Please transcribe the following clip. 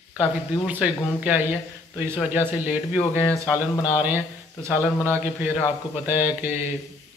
काफ़ी दूर से घूम के आई है, तो इस वजह से लेट भी हो गए हैं। सालन बना रहे हैं, तो सालन बना के फिर आपको पता है कि।